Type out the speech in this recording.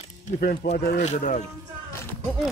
Different part of radio, dog.